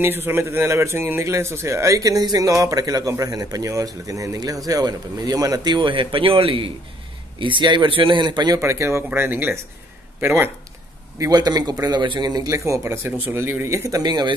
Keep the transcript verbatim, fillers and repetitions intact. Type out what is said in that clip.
Inicio solamente tenía la versión en inglés. O sea, hay quienes dicen: "No, ¿para qué la compras en español si la tienes en inglés?". O sea, bueno, pues mi idioma nativo es español y, y si hay versiones en español, ¿para qué la voy a comprar en inglés? Pero bueno, igual también compré la versión en inglés como para hacer un solo libro. Y es que también a veces